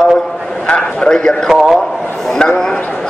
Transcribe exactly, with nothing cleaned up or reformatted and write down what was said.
អរិយធម៌និង